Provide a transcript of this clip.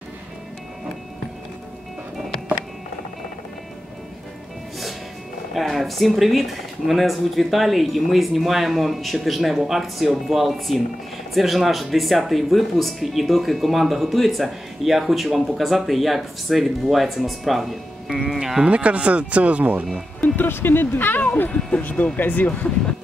Всім привіт! Мене звуть Віталій, і ми знімаємо щотижневу акцію «Обвал цін». Це вже наш 10-й випуск, і доки команда готується, я хочу вам показати, як все відбувається насправді. Ну, мені кажется, це возможно. Трошки не дуже. Жду доказів.